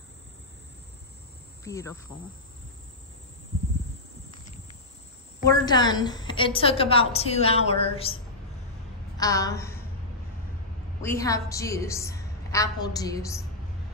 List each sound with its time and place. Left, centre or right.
1.6 s speech: centre
5.5 s a woman's voice: centre
9.2 s a woman's voice: centre
11.0 s a woman's voice: centre